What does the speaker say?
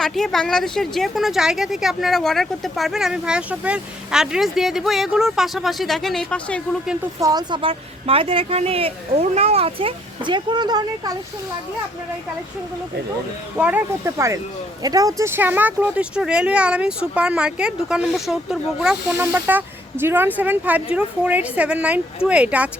পাঠিয়ে বাংলাদেশের যে কোনো জায়গা থেকে আপনারা অর্ডার করতে পারবেন। আমি ভাইয়া শপের অ্যাড্রেস দিয়ে দিব। এগুলোর পাশাপাশি দেখেন এই পাশে এগুলো কিন্তু ফলস, আবার ভাইদের এখানে ওড়নাও আছে। যে কোনো ধরনের কালেকশন লাগলে আপনারা এই কালেকশনগুলো কিন্তু অর্ডার করতে পারেন। এটা হচ্ছে শ্যামা cloth store, railway Alamin super market, দোকান নম্বর 70, বগুড়া। ফোন নাম্বারটা 01750487928। আজকে।